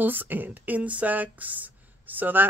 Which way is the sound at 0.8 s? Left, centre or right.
Right.